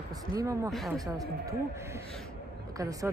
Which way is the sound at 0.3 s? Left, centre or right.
Centre.